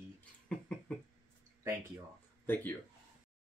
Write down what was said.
Thank you all. Thank you.